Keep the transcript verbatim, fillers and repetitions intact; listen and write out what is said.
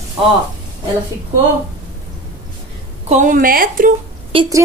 Ó, ela ficou com um metro e trinta.